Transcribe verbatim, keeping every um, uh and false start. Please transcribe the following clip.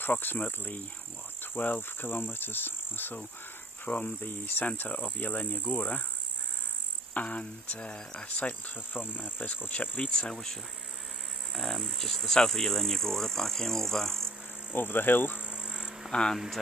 Approximately what, twelve kilometers or so from the center of Jelenia Góra, and uh, I cycled from a place called Cieplice, which um, just the south of Jelenia Góra, but I came over over the hill and.